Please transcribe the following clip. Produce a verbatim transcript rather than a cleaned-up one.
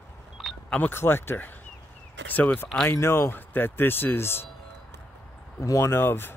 I'm a collector. So if I know that this is one of